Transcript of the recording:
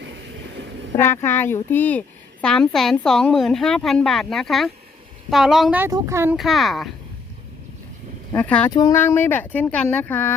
ราคาอยู่ที่ 325,000 บาทนะคะ ต่อรองได้ทุกคันค่ะ นะคะ ช่วงล่างไม่แบะเช่นกันนะคะ